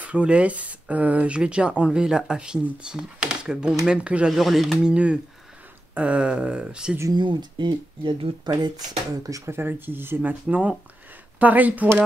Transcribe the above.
Flawless. Je vais déjà enlever la Affinity parce que bon, même que j'adore les lumineux, c'est du nude et il y a d'autres palettes que je préfère utiliser maintenant. Pareil pour la